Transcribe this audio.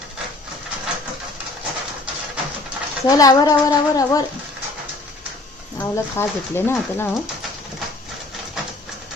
चल, आवर आवर आवर आवर. आवला खाज उठले ना त्याला हो.